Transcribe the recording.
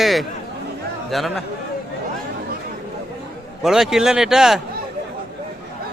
জানো না? বড় ভাই কিনলেন এটা?